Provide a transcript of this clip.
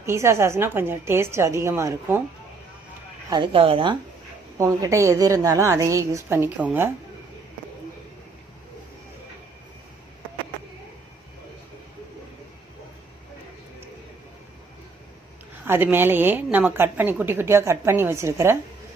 பீஸா சாஸ்னால் கொஞ்சம் டேஸ்ட் அதிகமாக இருக்கும். அதுக்காக தான். உங்கள்கிட்ட எது இருந்தாலும் அதையே யூஸ் பண்ணிக்கோங்க. அது மேலேயே நம்ம கட் பண்ணி குட்டி குட்டியாக கட் பண்ணி வச்சுருக்கிற